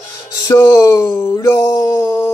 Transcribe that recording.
Soda.